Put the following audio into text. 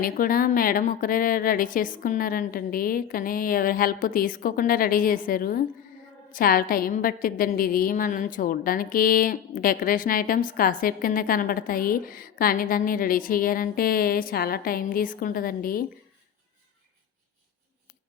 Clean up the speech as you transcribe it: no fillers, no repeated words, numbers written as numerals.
అన్నీ కూడా మేడం ఒకరే రెడీ చేసుకున్నారంటండి. కానీ ఎవరి హెల్ప్ తీసుకోకుండా రెడీ చేశారు. చాలా టైం పట్టిద్దండి ఇది. మనం చూడడానికి డెకరేషన్ ఐటమ్స్ కాసేపు కింద కనబడతాయి, కానీ దాన్ని రెడీ చేయాలంటే చాలా టైం తీసుకుంటుందండి.